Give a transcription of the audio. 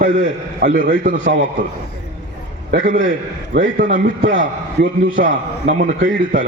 ಇದೆ, ಅಲ್ಲಿ ರೈತನ ಸಾವಾಗ್ತದೆ. ಯಾಕಂದ್ರೆ ರೈತನ ಮಿತ್ರ ಇವತ್ತಿನ ದಿವಸ ನಮ್ಮನ್ನು ಕೈ ಹಿಡಿತಾ ಇಲ್ಲ.